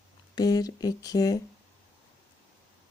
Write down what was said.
1, 2.